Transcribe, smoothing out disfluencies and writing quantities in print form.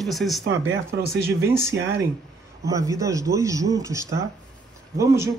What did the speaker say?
Vocês estão abertos para vocês vivenciarem uma vida os dois juntos, tá? Vamos ver.